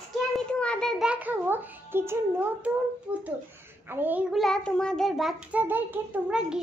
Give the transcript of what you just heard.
আজকে আমি তোমাদের দেখাবো কিছু নতুন পুতুল, আর এইগুলা তোমাদের বাচ্চাদেরকে তোমরা।